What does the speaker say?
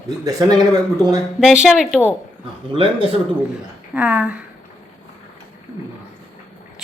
ദശനെ എങ്ങനെ വിട്ടു പോണേ? ദശ വിട്ടുപോവും. ആ, മുള്ളേൻ ദശ വിട്ടു പോകുന്നില്ല. ആ.